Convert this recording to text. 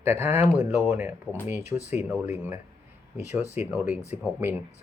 แต่ถ้า 50,000 โลเนี่ยผมมีชุดซีล O-ring นะ มีชุดซีล O-ring 16 มิล